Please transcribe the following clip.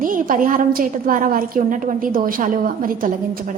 ఈ పరిహారం చేయటం ద్వారా వారికి ఉన్నటువంటి దోషాలు మరి తొలగించబడతాయి.